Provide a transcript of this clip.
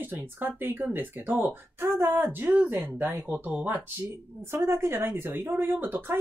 所に使っていくんですけど、ただ、十全大補湯はそれだけじゃないんですよ。いろいろ読むと、